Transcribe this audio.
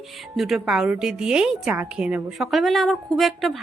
দুটো পাউরুটি দিয়েই চা খেয়ে নেবো। সকালবেলা আমার খুব একটা।